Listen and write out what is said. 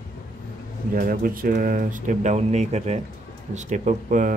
ज़्यादा कुछ step down नहीं कर रहे हैं, स्टेप अप।